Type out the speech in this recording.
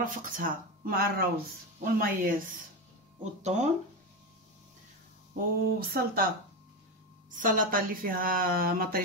رافقتها مع الروز وال maïs والطون وسلطة، السلطة اللي فيها.